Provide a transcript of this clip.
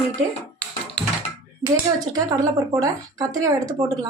பண்ணிட்டு வேக வச்சுருக்க கடலைப்பருப்போட கத்திரிக்காய் எடுத்து போட்டுக்கலாம்.